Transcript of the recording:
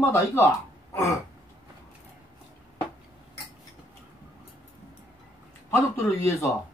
맛 아이가? 가족들을 위해서.